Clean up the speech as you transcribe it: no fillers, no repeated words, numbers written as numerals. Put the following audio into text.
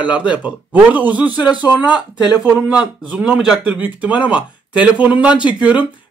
Ayarlarda yapalım. Bu arada uzun süre sonra telefonumdan zoomlamayacaktır büyük ihtimal ama telefonumdan çekiyorum.